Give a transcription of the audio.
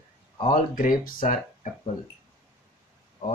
All grapes are apple.